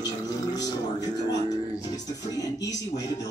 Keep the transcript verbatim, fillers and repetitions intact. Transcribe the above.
And your score could go up. It's the free and easy way to build.